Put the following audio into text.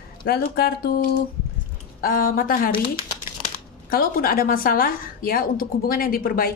Lalu kartu matahari, kalaupun ada masalah ya untuk hubungan yang diperbaiki.